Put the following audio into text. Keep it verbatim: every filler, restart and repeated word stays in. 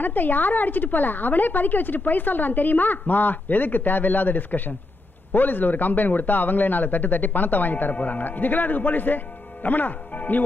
பணத்தை யாரும் அடிச்சிட்டு போல, அவனே பதுக்கி வச்சுட்டு போய் சொல்றான் தெரியுமா? மா, எதுக்கு தேவையில்லாத டிஸ்கஷன்? போலீஸ்ல ஒரு கம்ப்ளைண்ட் கொடுத்தா அவங்களே நாலு தட்டு தட்டி பணத்தை வாங்கி தர போறாங்க. இதுக்கெல்லாம் அதுக்கு போலீஸ்? ரமணா, நீ.